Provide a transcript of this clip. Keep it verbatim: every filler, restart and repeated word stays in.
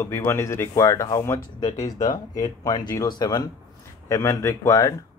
So B one is required. How much? That is the eight point zero seven milliliters required.